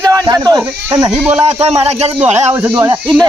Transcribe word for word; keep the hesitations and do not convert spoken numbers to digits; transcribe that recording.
જવાનું કહેતો. કે નહીં બોલાય તો મારા ઘેર દોડે આવે છે દોડે. એમને.